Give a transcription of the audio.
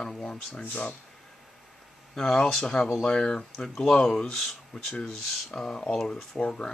Kind of warms things up. Now I also have a layer that glows, which is all over the foreground.